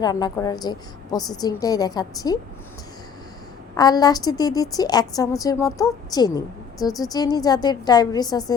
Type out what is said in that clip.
রান্না করার যে প্রসেসিংটাই দেখাচ্ছি। আর লাস্টে দিয়ে দিচ্ছি 1 চামচের মতো চিনি। তো চিনি যাদের ডায়াবেটিস আছে।